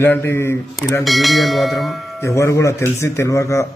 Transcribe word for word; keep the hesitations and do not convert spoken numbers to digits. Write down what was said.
ఇలాంటి ఇలాంటి వీడియోలు మాత్రం ఎవరు కూడా తెలిసి తెలియక.